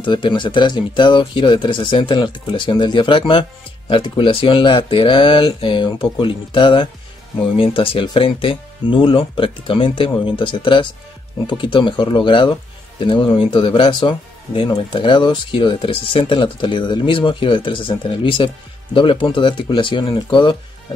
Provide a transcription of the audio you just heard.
De piernas hacia atrás limitado, giro de 360 en la articulación del diafragma, articulación lateral un poco limitada, movimiento hacia el frente nulo prácticamente, movimiento hacia atrás un poquito mejor logrado. Tenemos movimiento de brazo de 90 grados, giro de 360 en la totalidad del mismo, giro de 360 en el bíceps, doble punto de articulación en el codo.